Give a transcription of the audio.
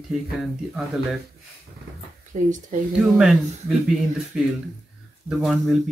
Taken, the other left. Please take Two men will be in the field. The one will be